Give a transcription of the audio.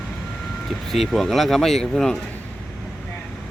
14 พ่วงกำลังเข้ามาอีกครับพี่น้อง